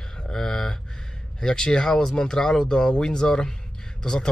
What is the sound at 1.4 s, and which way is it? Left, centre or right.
Speech, centre.